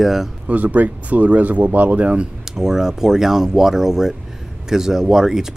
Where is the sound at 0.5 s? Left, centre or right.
Right.